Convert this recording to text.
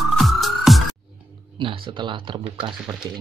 Nah, setelah terbuka seperti